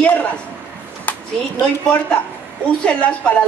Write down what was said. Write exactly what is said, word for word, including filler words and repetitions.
Tierras, ¿sí? No importa, úsenlas para